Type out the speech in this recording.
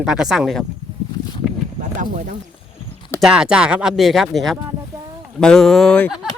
ปลากระสังนี่ครับ จ้าจ้าครับอัปเดตครับนี่ครับ เบย